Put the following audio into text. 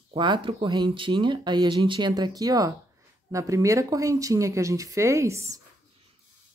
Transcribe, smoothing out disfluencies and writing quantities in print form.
4 correntinhas, aí a gente entra aqui, ó, na primeira correntinha que a gente fez.